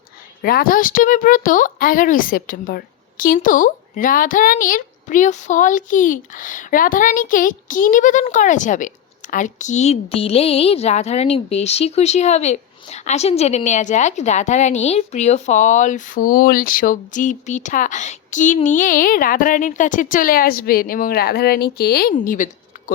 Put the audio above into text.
রাধা অষ্টমী ব্রত 11ই সেপ্টেম্বর, কিন্তু রাধারানীর প্রিয় ফল কি? রাধারানীকে কি নিবেদন করা যাবে আর কি দিলে রাধারানী বেশি খুশি হবে? আসুন জেনে নেওয়া যাক রাধারানীর প্রিয় ফল, ফুল, সবজি, পিঠা কি নিয়ে রাধারানীর কাছে চলে আসবেন এবং রাধারানীকে নিবেদন।